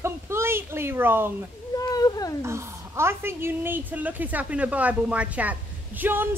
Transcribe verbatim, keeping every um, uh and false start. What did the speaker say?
Completely wrong. No, Holmes. Oh, I think you need to look it up in a Bible, my chap. John.